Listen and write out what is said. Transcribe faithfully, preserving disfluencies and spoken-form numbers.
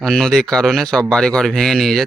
আর নদীর কারণে সব বাড়িঘর ভেঙে নিয়ে যায়।